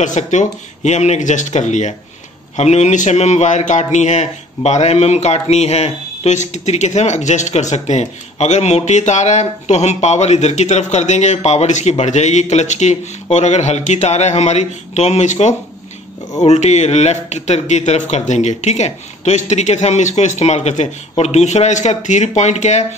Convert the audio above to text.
कर सकते हो। ये हमने एडजस्ट कर लिया है। हमने 19 mm वायर काटनी है, 12 mm काटनी है, तो इस तरीके से हम एडजस्ट कर सकते हैं। अगर मोटी तार है तो हम पावर इधर की तरफ कर देंगे, पावर इसकी बढ़ जाएगी क्लच की। और अगर हल्की तार है हमारी तो हम इसको उल्टी लेफ्ट की तरफ कर देंगे, ठीक है। तो इस तरीके से हम इसको इस्तेमाल करते हैं। और दूसरा इसका 3 पॉइंट क्या है?